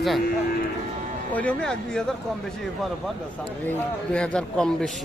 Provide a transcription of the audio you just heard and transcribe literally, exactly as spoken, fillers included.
ওইরকমই এক দুই হাজার কম বেশি এপার ওপার বেচা। এই দুই হাজার কম বেশি।